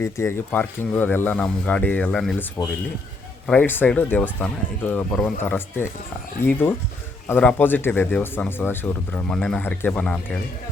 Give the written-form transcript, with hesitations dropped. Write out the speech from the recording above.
ರೀತಿಯಾಗಿ ಪಾರ್ಕಿಂಗು ಅದೆಲ್ಲ ನಮ್ಮ ಗಾಡಿ ಎಲ್ಲ ನಿಲ್ಲಿಸ್ಬೋದು ಇಲ್ಲಿ. ರೈಟ್ ಸೈಡು ದೇವಸ್ಥಾನ, ಇದು ಬರುವಂಥ ರಸ್ತೆ ಇದು. ಅದರ ಅಪೋಸಿಟ್ ಇದೆ ದೇವಸ್ಥಾನ, ಸದಾಶಿವರುದ್ರ ಮಣ್ಣಿನ ಹರಕೆ ಬನ ಅಂತೇಳಿ.